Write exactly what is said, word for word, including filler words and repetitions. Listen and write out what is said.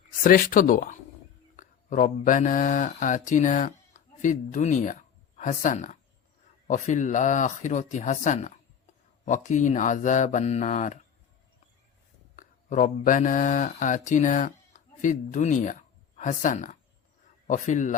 শ্রেষ্ঠ দোয়া। রব্বানা আতিনা ফিদ দুনিয়া হাসানা ওয়াফিল আখিরাতি হাসানা ওয়াকিনা আযাবান্নার। রব্বানা আতিনা ফিদ দুনিয়া হাসানা ওয়াফিল।